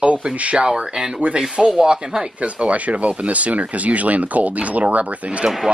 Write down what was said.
Open shower, and with a full walk-in height, because, oh, I should have opened this sooner, because usually in the cold, these little rubber things don't cooperate.